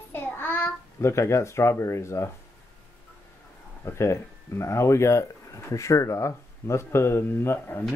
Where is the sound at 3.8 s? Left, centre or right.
Left.